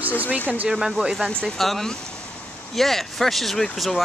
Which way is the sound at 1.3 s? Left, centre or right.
Centre.